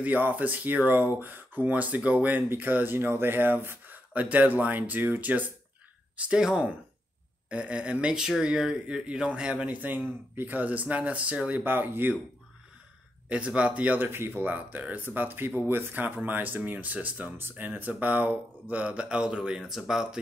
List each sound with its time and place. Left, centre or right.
0.0 s speech: right
11.6 s speech: right
13.3 s speech: centre